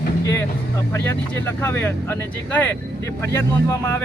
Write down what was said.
કે ફરિયાદી જે લખાવે અને જે કહે તે ફરિયાદ નોંધવામાં આવે.